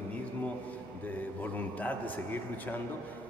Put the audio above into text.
De voluntad de seguir luchando.